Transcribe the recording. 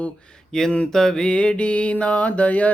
ఎంత వేడి నా దయ.